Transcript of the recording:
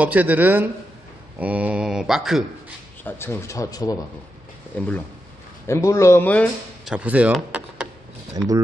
업체들은 마크, 아, 잠깐만, 줘봐봐. 그거. 엠블럼을 자 보세요.